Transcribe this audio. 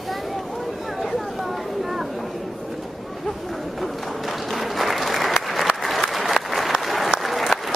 Sollen wir runter oder?